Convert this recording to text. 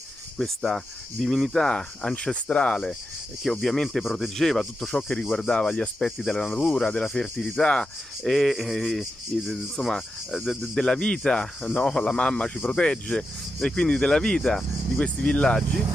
Questa divinità ancestrale che ovviamente proteggeva tutto ciò che riguardava gli aspetti della natura, della fertilità e insomma della vita, no? La mamma ci protegge, e quindi della vita di questi villaggi.